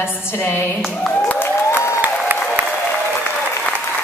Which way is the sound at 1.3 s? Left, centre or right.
Left.